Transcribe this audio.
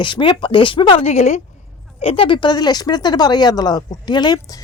ലക്ഷ്മി പറഞ്ഞെങ്കിൽ എന്റെ അഭിപ്രായത്തിൽ ലക്ഷ്മിനെ തന്നെ പറയുക എന്നുള്ളതാണ്. കുട്ടികളെയും.